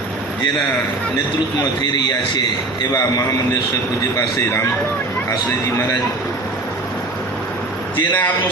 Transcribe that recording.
જેના નેતૃત્વમાં થઈ રહ્યા છે એવા મહામંડલેશ્વર પૂજ્યપાદ શ્રી રામ આશ્રયજી મહારાજ, જેના આપનું.